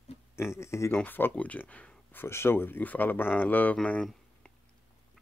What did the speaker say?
And he gonna fuck with you. For sure. If you follow behind love, man.